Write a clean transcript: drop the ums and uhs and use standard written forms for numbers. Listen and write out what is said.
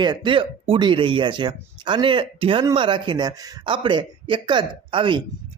તે ઉડી રહ્યા છે. આને ધ્યાનમાં રાખીને આપણે એકાદ આવી.